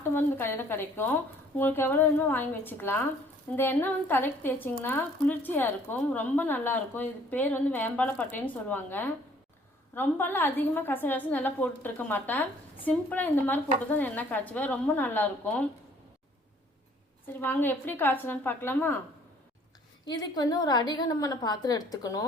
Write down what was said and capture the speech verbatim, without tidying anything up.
மருந்து கடையில் கிடைக்கும். உங்களுக்கு எவ்வளோ வேணுமோ வாங்கி வச்சுக்கலாம். இந்த எண்ணெய் வந்து தலைக்கு தேய்ச்சிங்கன்னா குளிர்ச்சியாக இருக்கும், ரொம்ப நல்லாயிருக்கும். இது பேர் வந்து வேம்பால பட்டைன்னு சொல்லுவாங்க. ரொம்பலாம் அதிகமாக கசகச நல்லா போட்டுருக்க மாட்டேன். சிம்பிளாக இந்த மாதிரி போட்டு தான் எண்ணெய் காய்ச்சுவேன், ரொம்ப நல்லாயிருக்கும். சரி வாங்க எப்படி காய்ச்சலான்னு பார்க்கலாமா? இதுக்கு வந்து ஒரு அடிகனமான பாத்திரம் எடுத்துக்கணும்.